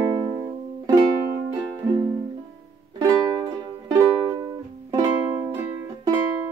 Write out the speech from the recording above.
(no speech)